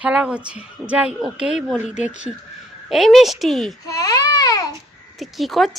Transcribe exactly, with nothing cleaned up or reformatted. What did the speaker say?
খেলা করছে, যাই ওকেই বলি দেখি। এই মিষ্টি, হ্যাঁ, তুই কি করছিস?